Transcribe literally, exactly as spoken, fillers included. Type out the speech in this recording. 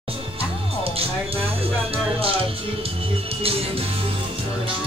Ow. Hey man, I ain't got no uh, Q Q T M C shirt on.